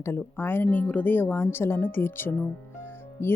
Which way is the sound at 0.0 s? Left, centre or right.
Left.